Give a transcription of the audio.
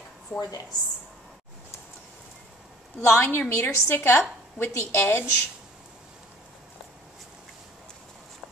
For this. Line your meter stick up with the edge.